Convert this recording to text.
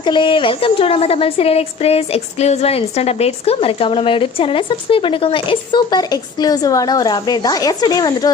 மக்களே, welcome to நம்ம Tamil serial express. Exclusive and instant அப்டேட்ஸ்க்கு மறக்காம நம்ம யூடியூப் சேனலை சப்ஸ்கிரைப் பண்ணிக்கோங்க. எஸ், சூப்பர் எக்ஸ்க்ளூசிவான ஒரு அப்டேட் தான். எஸ்டர்டே வந்துட்டு.